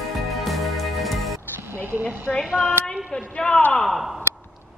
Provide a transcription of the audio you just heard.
Making a straight line, good job.